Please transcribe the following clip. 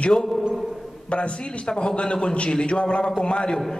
Brasil estava jogando com Chile. Eu falava com Mário.